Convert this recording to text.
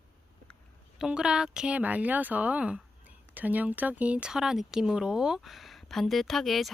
동그랗게 말려서 전형적인 철화 느낌으로 반듯하게.